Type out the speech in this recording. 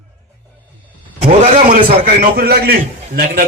हो दादा, मला सरकारी नोकरी लागली. लग्न.